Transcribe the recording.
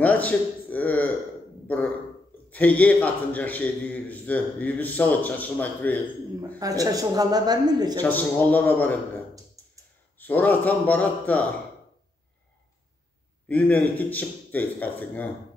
Значит, бир тегей къатын джашай эди юйюбюзде. Юйюбюз сау эди, чачылмай тура эди. А чачылгъанла бармы эдиле? Чачылгъанла да бар эдиле. Сора атам барады да, юй меники, чыкъ, дейди къатыннга.